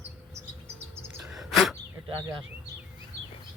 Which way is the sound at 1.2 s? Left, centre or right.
Centre.